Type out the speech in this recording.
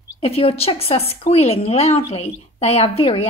If your chicks are squealing loudly, they are very